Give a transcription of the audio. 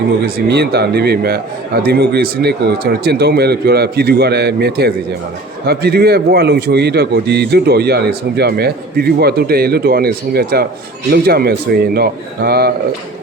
မိုကရေစီမြင့်တာလေးပေမဲ့ဒီမိုကရေစီနစ်ကိုကျွန်တော်ကျင့်သုံးမယ်လို့ပြောတာပြည်သူကလည်းမဲထည့်စေချင်ပါတယ်။ပြည်သူရဲ့ဘဝလုံခြုံရေးအတွက်ကိုဒီလွှတ်တော်ကြီးကနေဆုံးဖြတ်မယ်။ပြည်သူဘဝတိုးတက်ရေးလွှတ်တော်ကနေဆုံးဖြတ်ကြလုပ်ကြမယ်ဆိုရင်တော့ဒါ။